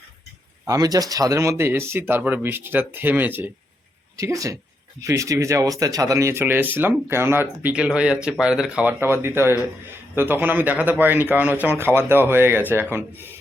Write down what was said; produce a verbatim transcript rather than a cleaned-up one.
আমি জাস্ট ছাদের মধ্যে এসেছি, তারপরে বৃষ্টিটা থেমেছে, ঠিক আছে। বৃষ্টি ভেজা অবস্থায় ছাতা নিয়ে চলে এসেছিলাম, কেননা বিকেল হয়ে যাচ্ছে, পায়রাদের খাবার টাবার দিতে হবে। তো তখন আমি দেখাতে পারিনি, কারণ হচ্ছে আমার খাবার দেওয়া হয়ে গেছে এখন।